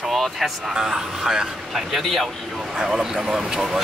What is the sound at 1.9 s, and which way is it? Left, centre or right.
Speech, centre.